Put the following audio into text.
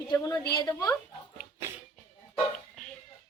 পিঠেগুলো দিয়ে দেবো।